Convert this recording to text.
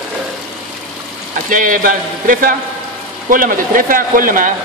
هتلاقي بقى بتترفع، كل ما تترفع كل ما.